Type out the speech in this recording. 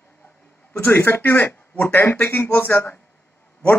तो जो इफेक्टिव है वो टाइम टेकिंग बहुत ज्यादा है, बहुत।